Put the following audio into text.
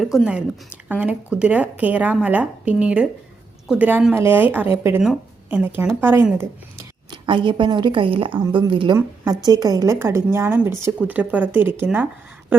കുന്നായിരുന്നു. അങ്ങനെ കുതിര കേറാമല പിന്നീട് കുതിരാൻമലയായി അറിയപ്പെടുന്നു എന്നൊക്കെയാണ് പറയുന്നത്. അയ്യപ്പൻ ഒരു കയ്യിൽ അമ്പും വില്ലും മറ്റേ കയ്യിൽ കടിഞ്ഞാണം പിടിച്ച് കുതിരപ്പുറത്ത് ഇരിക്കുന്ന.